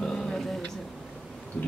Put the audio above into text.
To